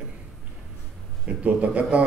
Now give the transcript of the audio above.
Tätä.